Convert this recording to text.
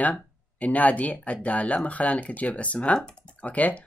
النادي الدالة من خلال انك تجيب اسمها، okay.